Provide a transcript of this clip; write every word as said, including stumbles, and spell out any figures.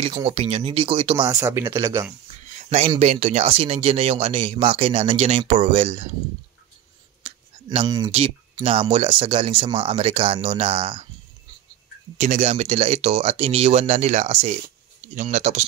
Kong opinion, hindi ko ito masasabi na talagang na-invento niya kasi nandiyan na yung ano eh, makina, nandiyan na yung four-wheel ng jeep na mula sa galing sa mga Amerikano na ginagamit nila ito at iniwan na nila kasi nung natapos.